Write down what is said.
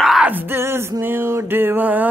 This new divide.